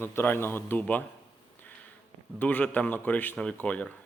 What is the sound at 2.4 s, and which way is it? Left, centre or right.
A man's voice, left.